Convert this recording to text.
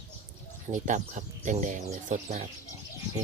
อันนี้ตับครับแดงๆเลยสดมาก